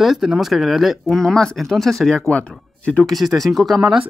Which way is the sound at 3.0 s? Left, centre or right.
Centre.